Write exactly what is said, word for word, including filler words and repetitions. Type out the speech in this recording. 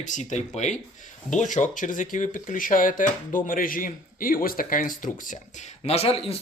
Type-C Type-A, блочок, через який ви підключаєте до мережі, і ось така інструкція. На жаль, інструкція.